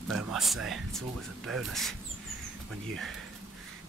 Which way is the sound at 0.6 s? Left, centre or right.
Centre.